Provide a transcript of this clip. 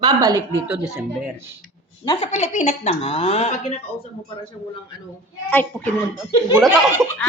Babalik dito December. Nasa Pilipinas na nga. Pag kinakausap mo, para siyang walang ano. Ay, pukin mo. Gulat ako.